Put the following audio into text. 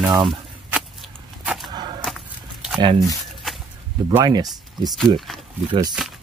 And the brightness is good because